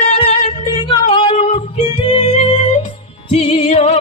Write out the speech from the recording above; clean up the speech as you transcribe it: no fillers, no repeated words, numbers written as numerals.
Di ngolungki, tio.